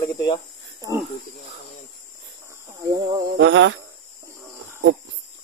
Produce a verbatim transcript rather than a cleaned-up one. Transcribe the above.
Gitu ya. Aha. Up.